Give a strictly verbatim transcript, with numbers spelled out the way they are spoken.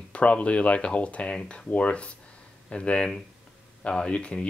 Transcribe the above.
Probably like a whole tank worth, and then uh, you can